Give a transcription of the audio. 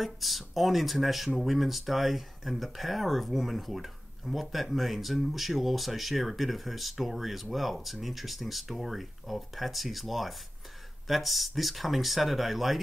Reflects on International Women's Day and the power of womanhood and what that means. And she'll also share a bit of her story as well. It's an interesting story of Patsy's life. That's this coming Saturday, ladies.